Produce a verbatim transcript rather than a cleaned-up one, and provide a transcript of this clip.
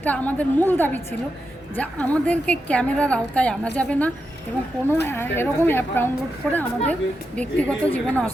এটা আমাদের মূল দাবি ছিল যে আমাদেরকে ক্যামেরার আওতায় আনা যাবে না এবং কোনো এরকম অ্যাপ ডাউনলোড করে আমাদের ব্যক্তিগত জীবনে।